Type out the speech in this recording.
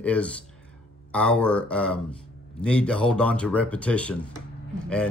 Is our need to hold on to repetition.